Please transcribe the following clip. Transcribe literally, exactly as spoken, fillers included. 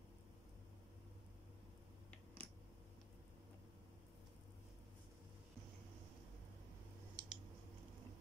(no speech)